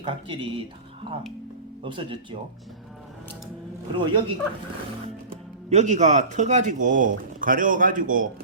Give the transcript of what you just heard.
각질이 다 없어졌죠. 그리고 여기가 터가지고 가려가지고.